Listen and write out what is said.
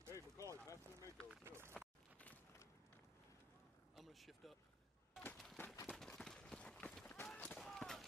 Hey, Macaulay, pass me the Mako. Let's go. I'm gonna shift up.